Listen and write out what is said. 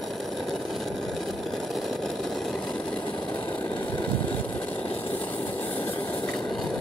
(no speech)